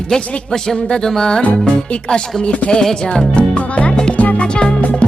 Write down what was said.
Gençlik başımda duman, ilk aşkım ilk heyecan. Kovaladıkça kaçan.